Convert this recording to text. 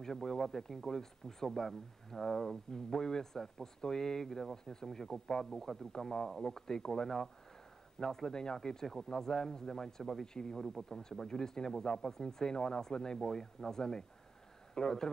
Může bojovat jakýmkoliv způsobem. Bojuje se v postoji, kde vlastně se může kopat, bouchat rukama, lokty, kolena. Následný nějaký přechod na zem, zde mají třeba větší výhodu potom třeba judisti nebo zápasníci, no a následný boj na zemi. No.